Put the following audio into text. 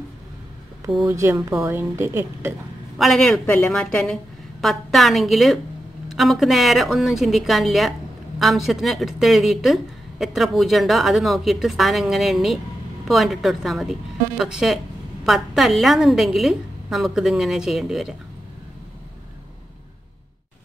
0.8. വളരെ എളുപ്പമല്ലേ മാറ്റാൻ? 10 ആണെങ്കിൽ നമുക്ക് നേരെ ഒന്നും ചിന്തിക്കാനില്ല, അംശത്തിന് എടുത്തെഴുതിയിട്ട് എത്ര പൂജ്യം ഉണ്ടോ അത് നോക്കിയിട്ട് സ്ഥാനം ഇങ്ങനെ എണ്ണി പോയിന്റ് ഇട്ട് കൊടുത്താൽ മതി. പക്ഷെ 10 അല്ല എന്നുണ്ടെങ്കിൽ നമുക്കിതിങ്ങനെ ചെയ്യേണ്ടി വരാം.